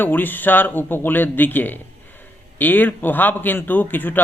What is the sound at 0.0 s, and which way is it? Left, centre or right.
Speech, left.